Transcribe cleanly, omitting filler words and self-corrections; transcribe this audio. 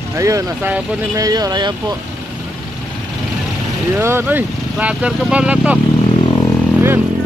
Ayun, asawa po ni Mayor. Ayan po. Ayun, uy, brother ko pala to. Ayun.